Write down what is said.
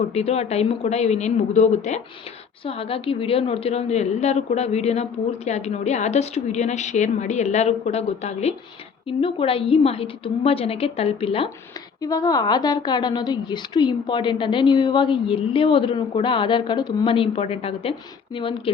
ಕೊಟ್ಟಿದ್ರು, ಆ ಟೈಮು ಕೂಡ ಇನ್ನೇನು ಮುಗಿದೋಗುತ್ತೆ. ಸೊ ಹಾಗಾಗಿ ವಿಡಿಯೋ ನೋಡ್ತಿರೋ ಅಂದರೆ ಎಲ್ಲರೂ ಕೂಡ ವಿಡಿಯೋನ ಪೂರ್ತಿಯಾಗಿ ನೋಡಿ, ಆದಷ್ಟು ವಿಡಿಯೋನ ಶೇರ್ ಮಾಡಿ, ಎಲ್ಲರಿಗೂ ಕೂಡ ಗೊತ್ತಾಗಲಿ. ಇನ್ನೂ ಕೂಡ ಈ ಮಾಹಿತಿ ತುಂಬ ಜನಕ್ಕೆ ತಲುಪಿಲ್ಲ. ಇವಾಗ ಆಧಾರ್ ಕಾರ್ಡ್ ಅನ್ನೋದು ಎಷ್ಟು ಇಂಪಾರ್ಟೆಂಟ್ ಅಂದರೆ, ನೀವು ಇವಾಗ ಎಲ್ಲೇ ಹೋದ್ರೂ ಕೂಡ ಆಧಾರ್ ಕಾರ್ಡು ತುಂಬಾ ಇಂಪಾರ್ಟೆಂಟ್ ಆಗುತ್ತೆ. ನೀವೊಂದು.